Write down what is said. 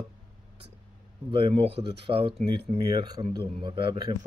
Wij mogen dit fout niet meer gaan doen, maar we hebben geen.